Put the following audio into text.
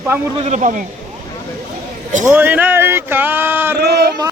పాము ఊరుకొచ్చిన పాము. పోయినాయి కారు.